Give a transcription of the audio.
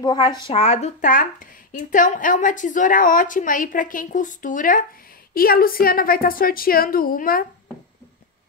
Emborrachado, tá? Então, é uma tesoura ótima aí pra quem costura. E a Luciana vai tá sorteando uma.